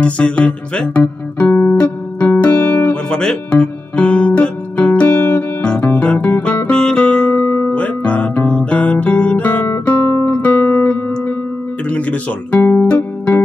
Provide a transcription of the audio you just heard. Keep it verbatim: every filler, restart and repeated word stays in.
Ki se ré, m fè. Wè, m frape. Ouais, pa do da do da. Et puis, m kenbe sol.